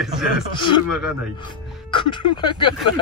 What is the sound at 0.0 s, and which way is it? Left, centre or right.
Speech, centre.